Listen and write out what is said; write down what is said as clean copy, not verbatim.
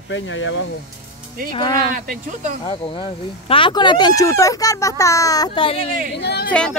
Peña allá abajo. Sí, con la Tenchuto. Ah, con A, sí. Ah, con la Tenchuto escarba hasta el centro.